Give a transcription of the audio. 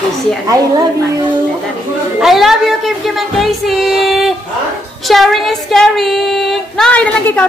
I love you. I love you, Kim Kim and Casey. Sharing is caring. No, ilang ikaw.